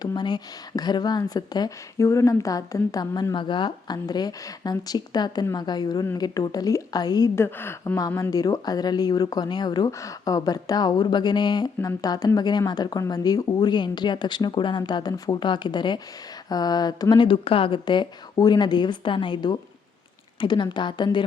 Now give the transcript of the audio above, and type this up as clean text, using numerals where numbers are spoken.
ತುಂಬಾ ಗರ್ವ ಅನಿಸುತ್ತೆ. ಇವರು ನಮ್ಮ ತಾತನ ತಮ್ಮನ ಮಗ, ಅಂದರೆ ನಮ್ಮ ಚಿಕ್ಕ ತಾತನ ಮಗ ಇವರು. ನನಗೆ ಟೋಟಲಿ 5 ಮಾಮಂದಿರು, ಅದರಲ್ಲಿ ಇವರು ಕೊನೆಯವರು. ಬರ್ತಾ ಅವ್ರ ಬಗ್ಗೆನೇ, ನಮ್ಮ ತಾತನ ಬಗ್ಗೆನೇ ಮಾತಾಡ್ಕೊಂಡು ಬಂದ್ವಿ. ಊರಿಗೆ ಎಂಟ್ರಿ ಆದ ತಕ್ಷಣ ಕೂಡ ನಮ್ಮ ತಾತನ ಫೋಟೋ ಹಾಕಿದ್ದಾರೆ. ತುಂಬಾ ದುಃಖ ಆಗುತ್ತೆ. ಊರಿನ ದೇವಸ್ಥಾನ ಇದು. ಇದು ನಮ್ಮ ತಾತಂದಿರ.